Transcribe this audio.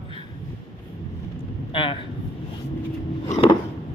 อ่า